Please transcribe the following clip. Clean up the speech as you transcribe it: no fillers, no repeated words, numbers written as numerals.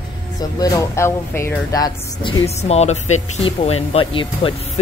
It's a little elevator that's too small to fit people in, but you put